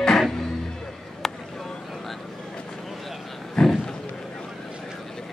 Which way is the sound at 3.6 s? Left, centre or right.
Centre.